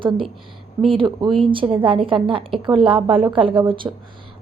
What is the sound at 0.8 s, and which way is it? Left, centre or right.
Speech, centre.